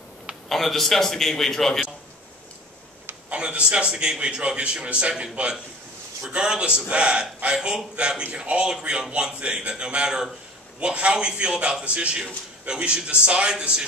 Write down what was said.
I'm going to discuss the gateway drug. I'm going to discuss the gateway drug issue in a second, but regardless of that, I hope that we can all agree on one thing, that no matter how we feel about this issue, that we should decide this issue.